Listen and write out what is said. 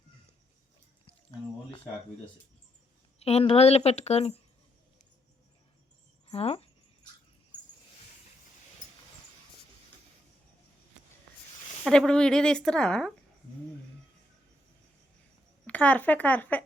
నేను only short videos. ఎన్ని రోజులు పెట్టుకొని? ఆ? అరే, ఇప్పుడు వీడియో తీస్తున్నావా? కార్ఫే కార్ఫే.